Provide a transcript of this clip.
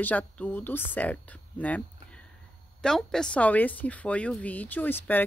Seja tudo certo, né? Então, pessoal, esse foi o vídeo. Espero